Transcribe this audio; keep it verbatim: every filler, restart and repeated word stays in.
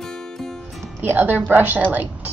The other brush I like